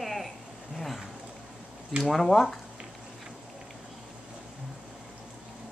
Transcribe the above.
Yeah. Do you want to walk?